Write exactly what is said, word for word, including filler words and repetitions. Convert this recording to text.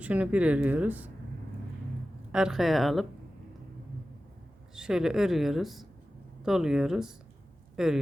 Üçünü bir örüyoruz. Arkaya alıp şöyle örüyoruz, doluyoruz, örüyoruz.